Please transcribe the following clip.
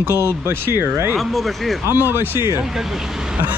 Uncle Bashir, right? Ammo Bashir. Ammo Bashir. Uncle Bashir.